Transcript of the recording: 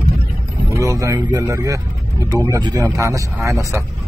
Bu yo'ldan yurganlarga bu domla juda ham tanish, ayniqsa.